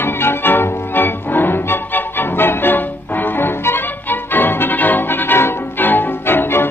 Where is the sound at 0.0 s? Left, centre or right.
Left.